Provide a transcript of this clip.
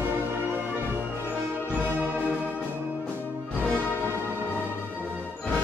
(no speech)